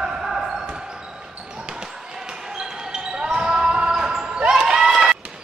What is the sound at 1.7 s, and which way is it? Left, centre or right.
Basketball bounce, centre.